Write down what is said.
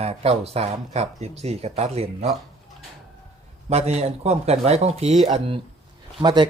593 ครับ FC ก็ตัดเลนเนาะ บัดนี้อันความเคลื่อนไหวของผีอัน มาแต่